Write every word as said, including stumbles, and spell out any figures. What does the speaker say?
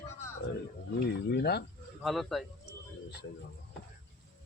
এই রুই রুই না? ভালো সাইজ। সেই ভালো।